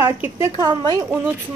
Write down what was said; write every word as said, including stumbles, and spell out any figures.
Takipte kalmayı unutmayın.